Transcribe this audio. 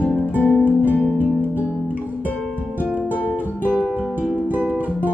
(no speech)